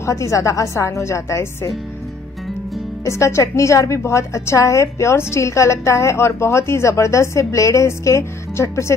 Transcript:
बहुत ही ज़्यादा आसान हो जाता है इससे। इसका चटनी जार भी बहुत अच्छा है, प्योर स्टील का लगता है और बहुत ही ज़बरदस्त से ब्लेड है इसके, झटपट से।